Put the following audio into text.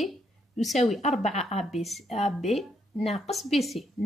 يساوي 4 AB ناقص BC.